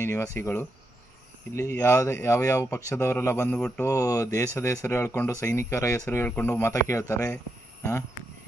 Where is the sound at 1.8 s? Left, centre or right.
Left.